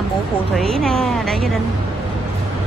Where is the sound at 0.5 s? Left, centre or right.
Centre.